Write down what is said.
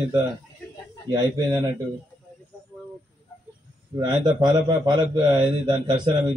ఇంత ఇక అయిపోయింది అన్నట్టు. ఇప్పుడు ఆయనతో పాల దాని కర్షణ.